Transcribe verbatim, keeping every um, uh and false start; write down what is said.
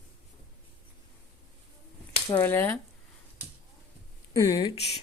Şöyle üç.